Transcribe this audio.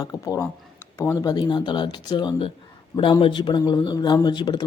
பார்க்க போகிறோம். இப்போ வந்து பார்த்திங்கன்னா தல அஜித் சார் வந்து விடாமுயற்சி படங்கள் வந்து விடாமுயற்சி படத்தில்.